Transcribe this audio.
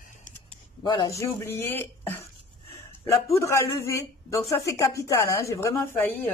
Voilà, j'ai oublié la poudre à lever. Donc ça, c'est capital, hein. J'ai vraiment failli.